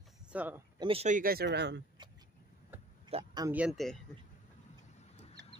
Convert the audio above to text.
So let me show you guys around the ambiente.